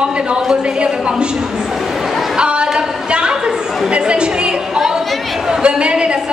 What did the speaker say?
In almost any other functions. The dance is essentially all of the women in a